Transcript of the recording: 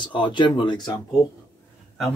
Our general example, and